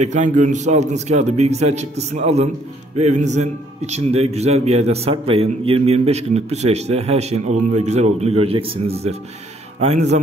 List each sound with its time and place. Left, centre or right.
0.0 s a man's voice: right